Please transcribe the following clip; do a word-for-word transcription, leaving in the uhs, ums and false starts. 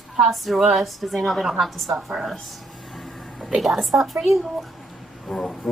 Pass through us because they know they don't have to stop for us. But they gotta stop for you. Mm-hmm.